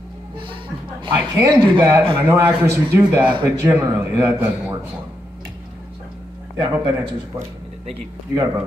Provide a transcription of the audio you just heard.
I can do that, and I know actors who do that, but generally that doesn't work for them. So, yeah, I hope that answers your question. Thank you. You got it, brother.